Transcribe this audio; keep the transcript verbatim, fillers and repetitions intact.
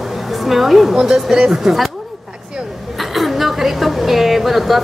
¿Me veo bien? Un, dos, tres. Acción. No, Carito, eh, bueno, todas.